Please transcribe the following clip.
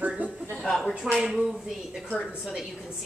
Curtain. We're trying to move the curtain so that you can see.